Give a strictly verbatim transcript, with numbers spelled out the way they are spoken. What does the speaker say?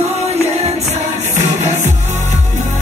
Neuen Tag. Super Sommer.